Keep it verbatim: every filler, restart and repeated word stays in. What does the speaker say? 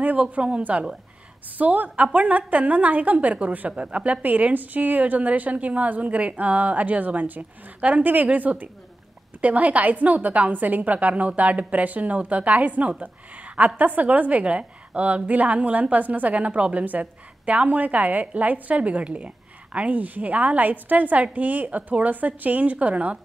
Work from home चालू आहे. So आपण ना त्यांना नाही कम्पेअर करू शकत आपल्या पेरेंट्सची जनरेशन किंवा अजून ग्रे आजी आजोबांची, कारण ती वेगळीच होती. तेव्हा हे काहीच नव्हतं, काउन्सिलिंग प्रकार नव्हता, डिप्रेशन नव्हतं, काहीच नव्हतं. आत्ता सगळंच वेगळं आहे. अगदी लहान मुलांपासून सगळ्यांना प्रॉब्लेम्स आहेत. त्यामुळे काय आहे, लाईफस्टाईल बिघडली आहे आणि ह्या लाईफस्टाईलसाठी थोडंसं चेंज करणं.